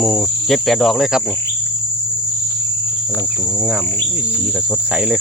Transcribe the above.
หมู่7-8ดอกเลยครับนี่ กำลังตูมงามอุ้ยสีก็สดใสเลย